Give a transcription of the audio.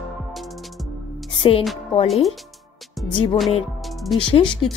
Saint পলের জীবনের বিশেষ কিছু।